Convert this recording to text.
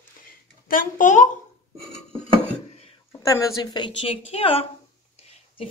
Tampou. Vou botar meus enfeitinhos aqui, ó.